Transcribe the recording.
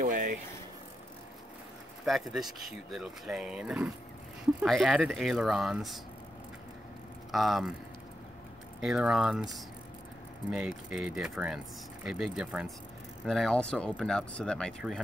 Anyway, back to this cute little plane. I added ailerons. Ailerons make a difference, a big difference. And then I also opened up so that my 300.